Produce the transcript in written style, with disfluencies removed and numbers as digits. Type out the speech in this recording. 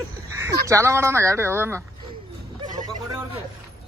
ಚಾಲ ಮಾಡೋಣ ಗಾಡಿ, ಹೋಗೋಣ. ರೊಕ್ಕ ಕೊಡ್ರಿ ಅವ್ರಿಗೆ.